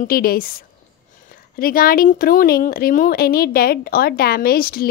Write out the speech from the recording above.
Days. Regarding pruning, remove any dead or damaged